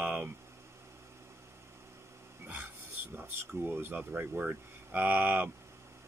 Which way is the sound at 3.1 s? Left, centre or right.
Right.